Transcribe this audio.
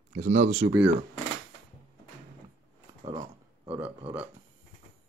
It's another superhero. Hold on. Hold up. Hold up.